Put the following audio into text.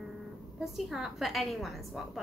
Bestie heart for anyone as well, but.